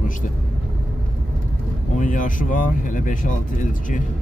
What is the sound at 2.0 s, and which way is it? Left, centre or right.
Speech, left.